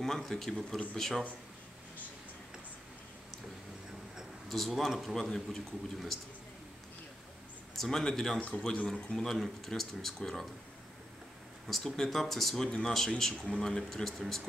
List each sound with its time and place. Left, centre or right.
0.3 s speech: centre
4.5 s speech: centre
7.7 s speech: centre
8.4 s a man's voice: left
8.8 s speech: centre
11.6 s speech: centre